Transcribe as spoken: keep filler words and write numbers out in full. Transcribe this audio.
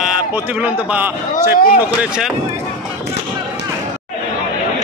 প্রতিফলিত বা সে পূর্ণ করেছেন।